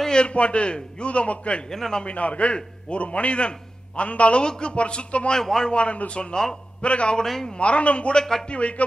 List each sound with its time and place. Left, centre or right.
0.0 s a man's voice: left
1.7 s speech: centre
2.0 s a man's voice: left
5.3 s speech: centre
5.7 s speech: left
6.3 s speech: centre
6.8 s a man's voice: left
7.2 s speech: centre
7.5 s a man's voice: left
8.2 s speech: centre
8.5 s a man's voice: left